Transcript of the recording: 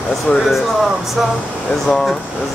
That's what it is. Islam, son. Islam.